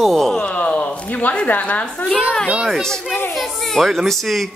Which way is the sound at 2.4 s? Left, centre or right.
Centre.